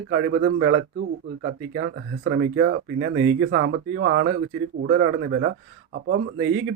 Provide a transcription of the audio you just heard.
കഴിവതും വിളക്ക് കത്തിക്കാൻ ശ്രമിക്കുക. പിന്നെ നെയ്യ്ക്ക് സാമ്പത്തികമാണ് ഇച്ചിരി കൂടുതലാണ് വില. അപ്പം നെയ്യ്.